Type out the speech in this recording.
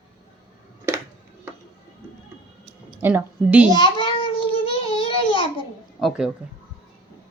A now, D. Okay okay.